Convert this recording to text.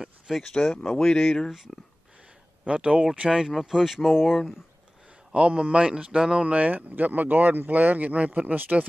Fixed up, my weed eaters, got the oil changed, my push mower, all my maintenance done on that. Got my garden plowed, getting ready to put my stuff